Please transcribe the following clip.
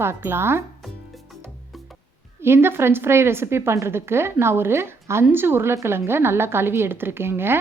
பார்க்கலாம். இந்த French fry recipe பண்ணுறதுக்கு நான் ஒரு 5 உருளைக்கிழங்கு நல்லா கழுவி எடுத்திருக்கேங்க.